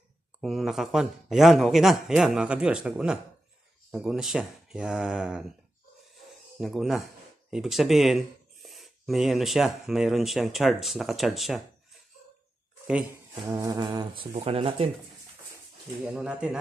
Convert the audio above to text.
Kung nakakuan. Ayan, okay na. Ayan, mga ka-viewers, nag-una. Nag-una siya. Ayan. Nag-una. Ibig sabihin, may ano siya, mayroon siyang charge, naka-charge siya. Okay, subukan na natin. I-ano natin ha.